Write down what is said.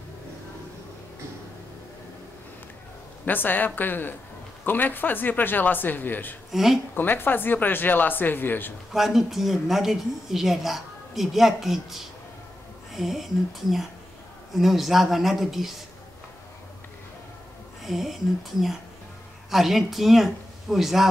Nessa época, como é que fazia para gelar cerveja? Hein? Como é que fazia para gelar cerveja? Quase não tinha nada de gelar, bebia quente. É, não tinha, não usava nada disso. É, não tinha. A gente tinha, usava.